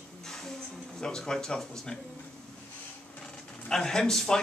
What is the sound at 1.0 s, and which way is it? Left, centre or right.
Speech, centre.